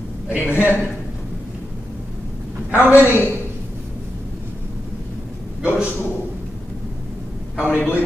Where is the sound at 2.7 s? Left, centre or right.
Right.